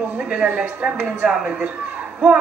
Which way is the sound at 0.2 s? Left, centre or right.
Right.